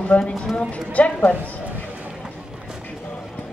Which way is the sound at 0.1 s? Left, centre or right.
Left.